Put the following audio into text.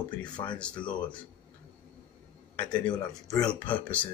And he finds the Lord. And then he will have real purpose in